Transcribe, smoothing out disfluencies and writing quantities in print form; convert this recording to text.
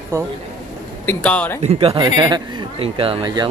Phố. Tình cờ đấy. Tình cờ. Tình cờ mà giống.